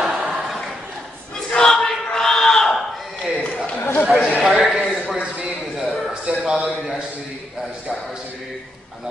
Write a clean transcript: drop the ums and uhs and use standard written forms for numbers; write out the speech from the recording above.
Let's go, big bro! Hey, all right, so cardiac care is important to me because my stepfather, he actually just got heart surgery. I'm not